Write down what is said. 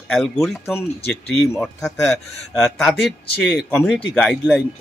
Algorithm যে team, অর্থাৎ তাদের যে কমিউনিটি গাইডলাইন।